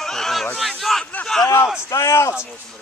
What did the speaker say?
Stay out, stay out.